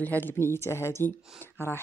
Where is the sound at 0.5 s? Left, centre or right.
Left.